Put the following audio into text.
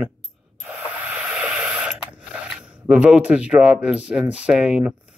The voltage drop is insane.